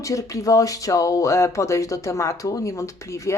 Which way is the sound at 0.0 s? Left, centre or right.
Left.